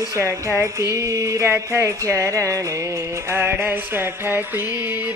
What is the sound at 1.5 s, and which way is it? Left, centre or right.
Speech, right.